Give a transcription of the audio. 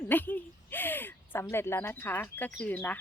สำเร็จแล้วนะคะก็คือนะ